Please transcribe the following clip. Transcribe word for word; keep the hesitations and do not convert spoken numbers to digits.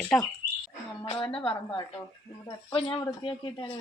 കേട്ടോ. നമ്മുടെ തന്നെ പറമ്പാട്ടോ. ഇവിടെ എപ്പോൾ ഞാൻ വൃത്തിയാക്കിയിട്ടാലും.